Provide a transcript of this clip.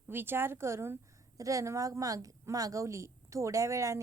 विचार करून रणवाघ मागवली. थोड्या वेळाने.